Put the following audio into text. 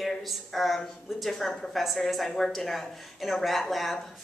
Years with different professors. I worked in a rat lab.